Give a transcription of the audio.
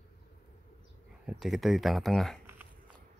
Jadi kita di tengah-tengah.